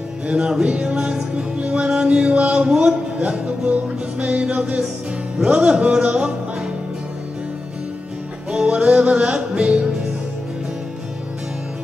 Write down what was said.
And I realized quickly when I knew I would that the world was made of this brotherhood of man, or whatever that means.